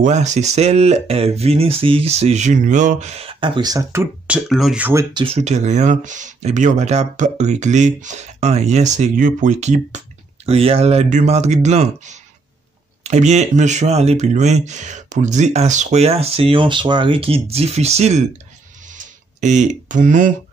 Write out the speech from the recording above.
A se sèl Vinicius Junior, apre sa tout lòt jwè te sou teren an, ebyen yo pa t ap regle anyen serye pou ekip Real de Madrid lan. Ebyen, mesye a ale pi lwen pou l di aswè a se yon sware ki difisil e pou nou.